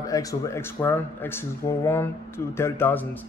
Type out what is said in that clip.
X over x squared, x is equal 1 to 30,000.